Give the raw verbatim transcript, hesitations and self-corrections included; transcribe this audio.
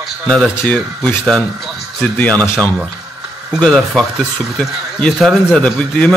Nə də ki, bu işdən ciddi yanaşan var. Bu qədər faktı, sübutu yetərincədir. Bu demək.